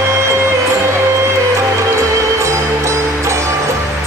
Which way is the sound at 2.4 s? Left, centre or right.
Right.